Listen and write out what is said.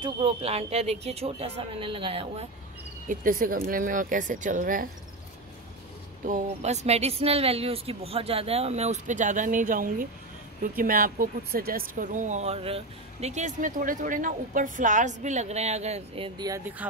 To grow plant है, देखिए छोटा सा मैंने लगाया हुआ है इतने से गमले में और कैसे चल रहा है। तो बस मेडिसिनल वैल्यू उसकी बहुत ज़्यादा है और मैं उस पर ज़्यादा नहीं जाऊंगी क्योंकि मैं आपको कुछ सजेस्ट करूं। और देखिए इसमें थोड़े थोड़े ना ऊपर फ्लावर्स भी लग रहे हैं, अगर दिया दिखा।